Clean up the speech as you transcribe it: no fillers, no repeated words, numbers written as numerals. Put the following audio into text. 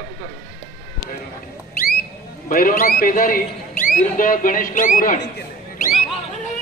भैरवनाथ पेझारी विरुद्ध गणेश क्लब उरण.